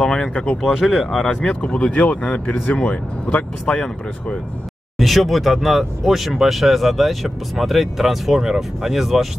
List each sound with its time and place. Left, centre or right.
0.0 s speech: centre
0.6 s speech: centre
1.2 s speech: centre
4.9 s speech: centre